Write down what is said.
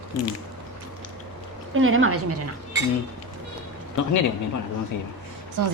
ပင်လယ်ထဲမှာပဲရှိမယ်ထင်တာ อืมတော့အနှစ်တွေပြင်ထွက်လာလုံးစီ စွန်။